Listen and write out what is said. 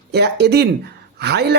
এদিন।